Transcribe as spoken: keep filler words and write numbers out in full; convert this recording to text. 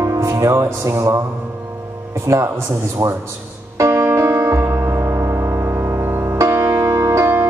If you know it, sing along. If not, listen to these words.